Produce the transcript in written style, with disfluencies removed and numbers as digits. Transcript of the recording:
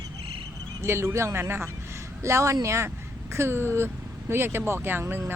เรียนรู้เรื่องนั้นนะคะ แล้ววันเนี้ยคือหนูอยากจะบอกอย่างหนึ่งนะ